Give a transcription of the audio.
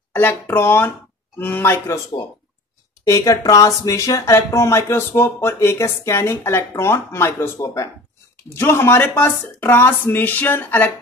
Electron microscope, एक है transmission electron microscope और एक है scanning electron microscope है। जो हमारे पास ट्रांसमिशन